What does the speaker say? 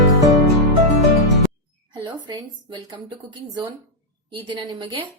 Hello friends, welcome to Cooking Zone. ಈ ದಿನ ನಿಮಗೆ